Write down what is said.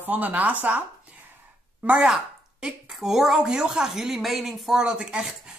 Van de NASA. Maar ja, ik hoor ook heel graag jullie mening voordat ik echt